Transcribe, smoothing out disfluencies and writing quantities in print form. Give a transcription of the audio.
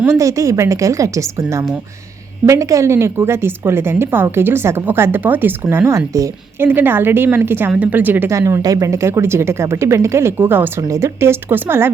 ముందైతే ఈ బెండకాయలు కట్ చేసుకుందాము. బెండకాయలు నేను ఎక్కువగా తీసుకోలేదండి, పావు కేజీలు సగం, ఒక అర్ధ పావు తీసుకున్నాను అంతే. ఎందుకంటే ఆల్రెడీ మనకి చామదుంపలు జిగటగానే ఉంటాయి, బెండకాయ కూడా జిగట కాబట్టి బెండకాయలు ఎక్కువగా అవసరం లేదు. టేస్ట్ కోసం అలా.